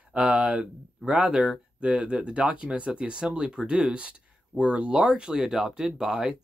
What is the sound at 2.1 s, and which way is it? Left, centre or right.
Speech, right.